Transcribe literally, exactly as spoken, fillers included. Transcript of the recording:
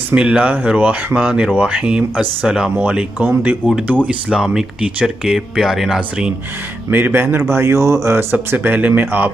बिस्मिल्लाहिर्रहमानिर्रहीम। अस्सलामुअलैकुम। The Urdu Islamic teacher के प्यारे नाज़रीन, मेरी बहन और भाइयों, सबसे पहले मैं आप।